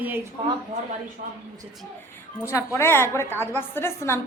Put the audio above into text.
এই সব ঘর বাড়ি সব মুছেছি, মোছার পরে একবারে কাজ বাজ সেরে স্নান।